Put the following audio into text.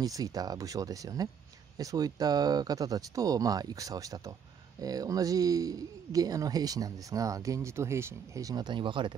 についた武将ですよね。そういった方たちと、戦をしたと。同じ兵士なんですが、源氏と平氏方に分かれて。